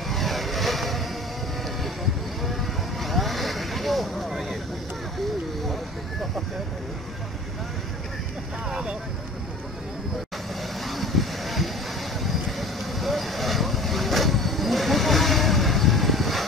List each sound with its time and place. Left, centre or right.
0.1 s vehicle: centre
2.4 s vehicle: centre
8.6 s vehicle: centre
10.8 s boat: centre
12.2 s vehicle: centre